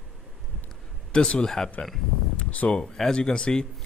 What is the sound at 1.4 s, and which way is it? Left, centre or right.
Speech, centre.